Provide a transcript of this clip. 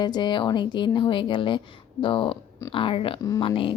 যে অনেক দিন হয়ে গেলে তো আর মানে।